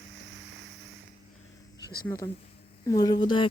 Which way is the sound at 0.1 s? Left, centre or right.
Right.